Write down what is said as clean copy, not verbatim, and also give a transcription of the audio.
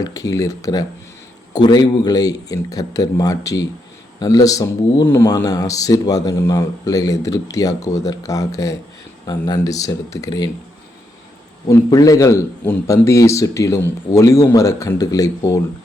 வாழ்க்கையில் இருக்கிற குறைவுகளை என் கர்த்தர் மாற்றி நல்ல சம்பூர்ணமான ஆசீர்வாதங்களால் பிள்ளைகளை திருப்தியாக்குவதற்காக நான் நன்றி செலுத்துகிறேன். உன் பிள்ளைகள் உன் பந்தியை சுற்றிலும் ஒலிவ மரக் கன்றுகளைப் போல்.